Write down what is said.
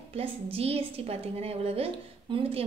Plus GST பார்த்தீங்கன்னா எவ்வளவு? 350.